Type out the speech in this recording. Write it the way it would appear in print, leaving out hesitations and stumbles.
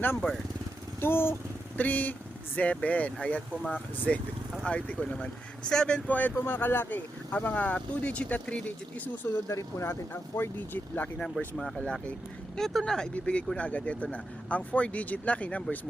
Number 2, 3, 7. Ayan po mga 7. Ang arte ko naman. 7 po, ayan po mga kalaki. Ang mga 2-digit at 3-digit, isusunod na rin po natin ang 4-digit lucky numbers mga kalaki. Ito na, ibibigay ko na agad. Ito na. Ang 4-digit lucky numbers.